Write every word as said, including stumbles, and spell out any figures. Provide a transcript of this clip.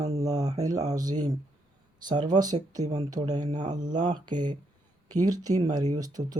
అల్లాహిల్ అజీమ్. సర్వశక్తివంతుడైన అల్లాహ్కే కీర్తి మరియు స్తుతులు.